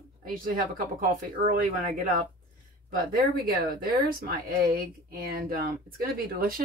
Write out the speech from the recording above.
I usually have a cup of coffee early when I get up. But there we go. There's my egg, and it's going to be delicious.